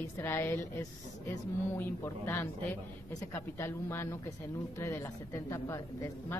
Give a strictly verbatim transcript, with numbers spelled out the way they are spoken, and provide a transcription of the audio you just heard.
Israel es, es muy importante, ese capital humano que se nutre de las setenta, de más.